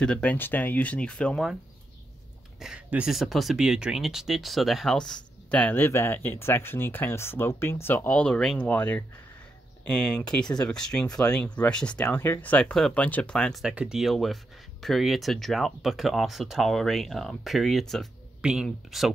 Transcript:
To the bench that I usually film on. This is supposed to be a drainage ditch, so the house that I live at, it's actually kind of sloping, so all the rainwater in cases of extreme flooding rushes down here. So I put a bunch of plants that could deal with periods of drought, but could also tolerate periods of being soaked.